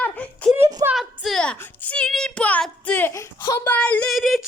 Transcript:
Trip attı. Trip attı. Haberlere.